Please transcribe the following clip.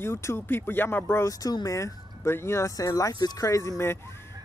YouTube people, y'all my bros too, man. But you know what I'm saying? Life is crazy, man.